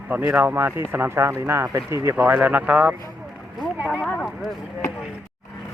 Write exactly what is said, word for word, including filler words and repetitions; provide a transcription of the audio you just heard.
ตอนนี้เรามาที่สนามช้างอารีนาเป็นที่เรียบร้อยแล้วนะครับ